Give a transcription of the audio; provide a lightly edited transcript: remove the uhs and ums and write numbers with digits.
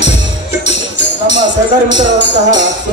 ನಮ್ಮ ಸಹಕಾರಿ ಮಿತ್ರರಾದಂತಹ.